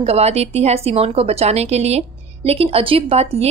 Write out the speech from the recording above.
गंवा देती है सिमोन को बचाने के लिए। लेकिन अजीब बात ये